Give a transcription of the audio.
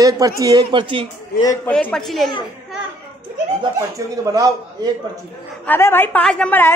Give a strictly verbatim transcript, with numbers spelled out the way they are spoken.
एक पर्ची एक पर्ची एक पर्ची एक पर्ची ले ली भाई। मतलब पर्चियों की तो बनाओ एक पर्ची। अबे भाई पांच नंबर आया।